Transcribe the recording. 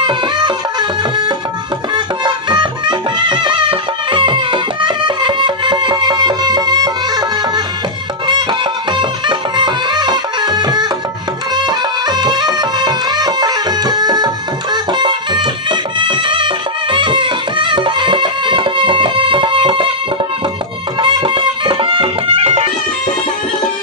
(no speech)